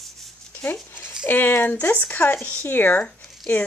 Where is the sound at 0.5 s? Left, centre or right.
Left.